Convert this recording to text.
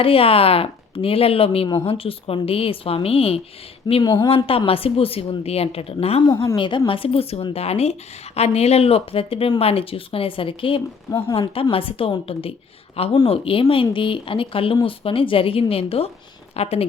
ఆ నీళ్ళల్లో మీ మొహం చూసుకోండి స్వామి, మీ మొహం అంతా మసిబూసి ఉంది అంటాడు. నా మొహం మీద మసిబూసి ఉందా అని ఆ నీళ్ళల్లో ప్రతిబింబాన్ని చూసుకునేసరికి మొహం అంతా మసితో ఉంటుంది. అవును, ఏమైంది అని కళ్ళు మూసుకొని జరిగిందేందో అతని.